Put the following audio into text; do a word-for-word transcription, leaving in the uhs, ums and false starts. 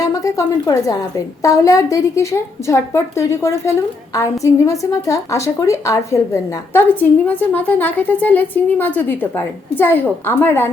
আমাকে কমেন্ট করে জানাবেন। তাহলে আর দেরি কিসের, ঝটপট তৈরি করে ফেলুন। আর চিংড়ি মাছের মাথা আশা করি আর ফেলবেন না। তবে চিংড়ি মাছের মাথা না খেতে চাইলে চিংড়ি মাছও দিতে পারেন। যাই হোক, আমার রান্না।